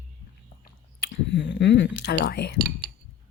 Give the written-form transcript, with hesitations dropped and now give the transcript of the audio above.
อร่อย